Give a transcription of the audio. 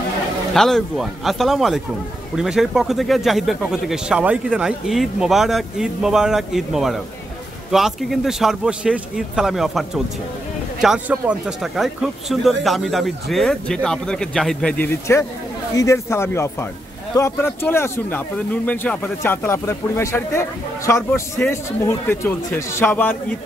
Hello everyone, আসসালামু আলাইকুম। পূর্ণিমা শাড়ির পক্ষ থেকে, জাহিদ ভাইয়ের পক্ষ থেকে সবাইকে জানাই ঈদ মোবারক, ঈদ মোবারক, ঈদ মোবারক। তো আজকে কিন্তু সর্বশেষ ঈদ সালামি অফার চলছে 450 টাকায় খুব সুন্দর দামি দামি ড্রেস, যেটা আপনাদেরকে জাহিদ ভাই দিয়ে দিচ্ছে ঈদের সালামি অফার। তো আপনারা চলে আসুন না আপনাদের নূর ম্যানশন, আপনাদের চারতলা, আপনাদের পূর্ণিমা শাড়িতে সর্বশেষ মুহূর্তে চলছে সবার ঈদ।